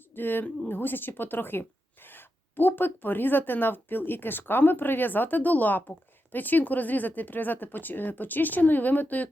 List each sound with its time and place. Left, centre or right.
0.1 s a woman's voice: left